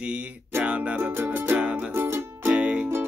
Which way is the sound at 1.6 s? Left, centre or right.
Centre.